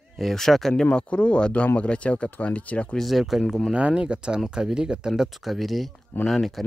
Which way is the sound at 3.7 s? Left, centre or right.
Right.